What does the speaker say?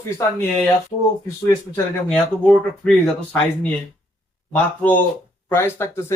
Feature নিয়ে, এত কিছু স্পেশালিটি এবং এত বড় একটা ফ্রিজ, এত সাইজ নিয়ে মাত্র প্রাইস থাকতেছে।